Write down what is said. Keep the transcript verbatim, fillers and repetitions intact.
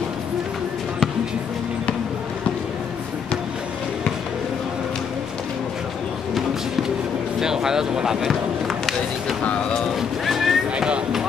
这样我拍到什么蓝的？这一定是他了。哪一个？